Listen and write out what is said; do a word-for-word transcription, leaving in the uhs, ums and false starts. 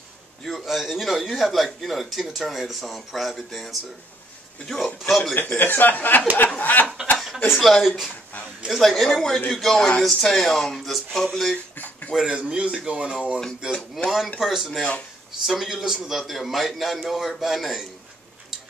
You uh, and you know you have like you know Tina Turner had a song Private Dancer, but you're a public dancer. It's like it's like anywhere you go in this town, that's public, where there's music going on, there's one person now. Some of you listeners out there might not know her by name.